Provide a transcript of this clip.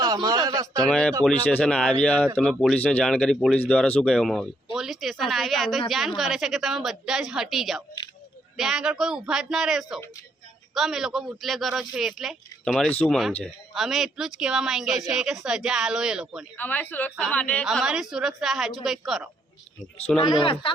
તમે police station આવ્યા, તમે પોલીસને જાણ કરી, પોલીસ દ્વારા શું કહેવામાં આવ્યું? પોલીસ સ્ટેશન આવ્યા તો જાણ કરે છે કે તમે બધા જ હટી જાઓ, ત્યાં આગળ કોઈ ઊભા જ ના રહેશો. કમ એ લોકો બુટલેગરો છે એટલે. તમારી શું માંગ છે? અમે એટલું જ કહેવા માંગીએ છીએ કે સજા આલો એ લોકોને. અમારી સુરક્ષા માટે. અમારી સુરક્ષા સાચું કંઈક કરો. શું નામ તમારું?